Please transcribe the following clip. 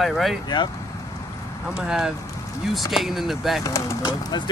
Right? Yep. I'm gonna have you skating in the background, bro. Let's do